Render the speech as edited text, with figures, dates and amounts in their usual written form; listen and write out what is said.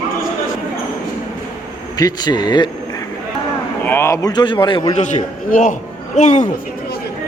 비치. 아, 물 조심하래요, 물 조심. 우와, 어휴.